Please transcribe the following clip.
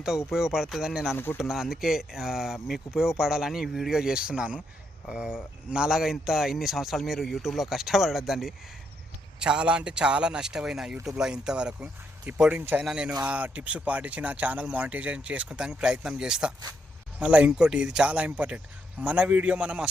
ఉపయోగపడుతుందని నేను అనుకుంటున్నా. అందుకే మీకు ఉపయోగపడాలని ఈ వీడియో చేస్తున్నాను. నాలాగా ఇన్ని సంవత్సరాలు మీరు యూట్యూబ్లో కష్టపడద్దండి. చాలా అంటే చాలా నష్టపోయినా యూట్యూబ్లో ఇంతవరకు. ఇప్పటి నుంచి అయినా నేను ఆ టిప్స్ పాటించి నా ఛానల్ మానిటైజేషన్ చేసుకుంటానికి ప్రయత్నం చేస్తా. మళ్ళీ ఇంకోటి, ఇది చాలా ఇంపార్టెంట్. మన వీడియో మనం.